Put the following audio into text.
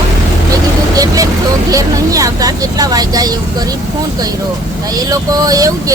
મેં કીધું કેટલે છો, ઘેર નહીં આવતા, કેટલા વાગ્યા એવું કરી ફોન કર્યો. તો એ લોકો એવું કે.